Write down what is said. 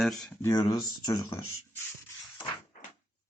Diyoruz çocuklar.